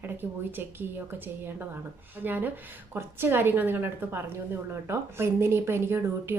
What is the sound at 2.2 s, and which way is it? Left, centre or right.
A woman's voice, right.